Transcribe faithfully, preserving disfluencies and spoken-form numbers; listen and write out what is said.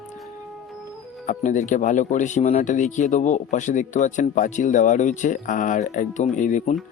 আপনাদেরকে ভালো করে সীমানাটা দেখিয়ে দেবো। ওপাশে দেখতে পাচ্ছেন পাঁচিল দেওয়া রয়েছে। আর একদম এই দেখুন।